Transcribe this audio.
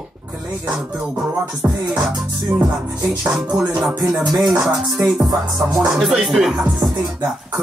Collating the bill, bro, I just pay that. Soon, like, ain't you be pulling up in a Maybach. State facts, I'm on That's what he's doing. I had to state that.